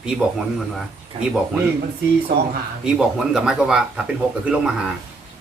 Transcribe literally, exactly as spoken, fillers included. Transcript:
ผีบอกหนคนว่าผีบอกหน นี่มันสี่สองหา ผีบอกหนกับหมายความว่าถ้าเป็นหกก็คือลงมาหา